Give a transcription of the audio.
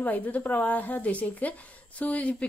വൈദ്യുത പ്രവാഹ ദിശയ്ക്ക് സൂചിപ്പിക്കുന്നു.